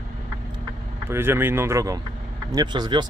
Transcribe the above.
Pojedziemy inną drogą. Nie przez wioskę.